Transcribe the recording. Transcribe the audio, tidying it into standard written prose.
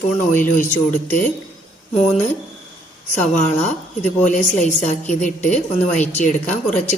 Spoon oil ഒഴിച്ചു കൊടുത്ത് 3 സവാള ഇതുപോലെ സ്ലൈസ് ആക്കിയതിട്ട് ഒന്ന് വഴറ്റിയെടുക്കാം. കുറച്ച്.